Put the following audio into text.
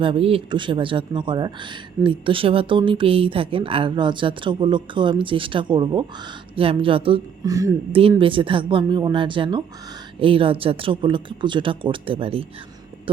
এভাবেই একটু সেবা যত্ন করার। নিত্য সেবা তো উনি পেয়েই থাকেন, আর রথযাত্রা উপলক্ষেও আমি চেষ্টা করব যে আমি যত দিন বেঁচে থাকবো আমি ওনার যেন এই রথযাত্রা উপলক্ষে পুজোটা করতে পারি। তো।